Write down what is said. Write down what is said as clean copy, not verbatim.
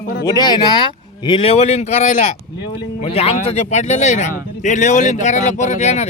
उद्या आहे ना ही लेवलिंग करायला, म्हणजे आमचं जे पडलेलं आहे ना ते लेवलिंग करायला परत येणार.